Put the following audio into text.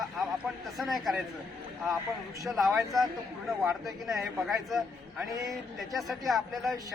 आपण तसं नाही करायचं. आपण वृक्ष लावायचा, तो पूर्ण वाढतोय की नाही हे बघायचं आणि त्याच्यासाठी आपल्याला.